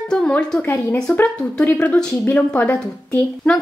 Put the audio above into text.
Molto carina e soprattutto riproducibile un po' da tutti. Non